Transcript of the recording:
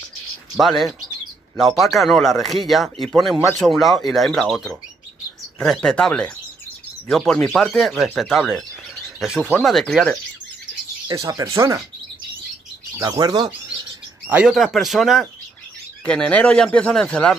Vale, la opaca no, la rejilla, y pone un macho a un lado y la hembra a otro. Respetable. Yo por mi parte, respetable. Es su forma de criar esa persona. ¿De acuerdo? Hay otras personas que en enero ya empiezan a encelar.